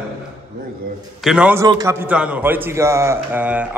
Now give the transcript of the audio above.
Genauso, Capitano. Heutiger